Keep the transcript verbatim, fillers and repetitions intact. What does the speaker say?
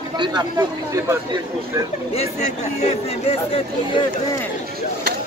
E n ap pwofite mande Jovenel. B C triye ven, B C triye ven.